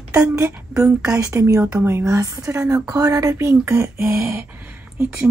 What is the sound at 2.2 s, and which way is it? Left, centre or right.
A woman's voice, right.